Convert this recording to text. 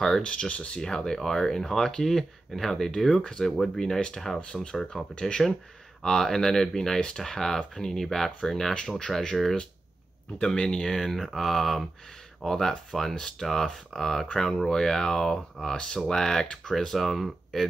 Cards just to see how they are in hockey and how they do, because it would be nice to have some sort of competition. And then it'd be nice to have Panini back for National Treasures, Dominion, all that fun stuff, Crown Royale, Select, Prizm.